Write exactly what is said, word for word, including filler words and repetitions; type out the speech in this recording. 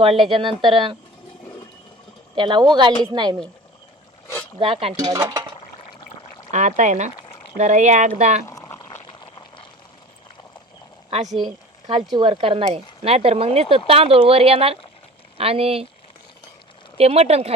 सोडल्याच्या नंतर त्याला उगाडलीच नाही मी, झाकण ठेवलं. आता आहे ना जरा या एकदा अशी खालची वर करणार आहे, नाहीतर मग नुसतं तांदूळ वर येणार आणि ते मटण खा.